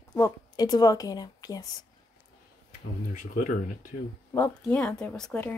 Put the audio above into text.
Well, it's a volcano, yes. Oh, and there's glitter in it too. Well, yeah, there was glitter.